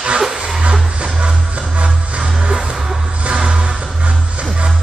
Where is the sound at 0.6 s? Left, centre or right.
Right.